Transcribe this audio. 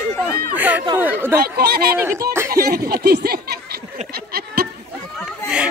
Moi koa nai niki, to.